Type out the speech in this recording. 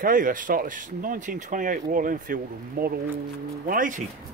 Okay, let's start this 1928 Royal Enfield Model 180.